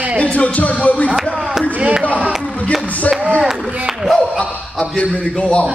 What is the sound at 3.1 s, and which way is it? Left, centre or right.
Speech, right.